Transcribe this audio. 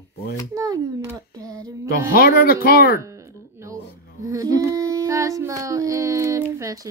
Boy. No, you're not dead. The heart of the card! Nope. Oh, no. Cosmo and Professor.